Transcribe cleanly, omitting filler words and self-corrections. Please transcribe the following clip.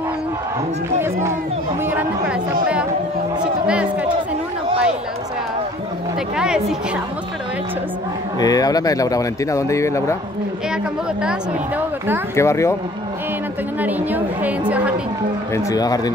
Un riesgo muy grande para esta prueba. Si tú te descachas en uno, baila, o sea, te caes y quedamos pero hechos. Háblame de Laura Valentina, ¿dónde vive Laura? Acá en Bogotá, soy de Bogotá. ¿Qué barrio? En Antonio Nariño, en Ciudad Jardín. En Ciudad Jardín.